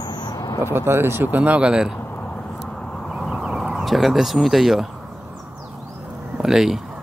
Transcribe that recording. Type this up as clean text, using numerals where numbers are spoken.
Pra fortalecer o canal, galera. Te agradeço muito aí, ó. Olha aí.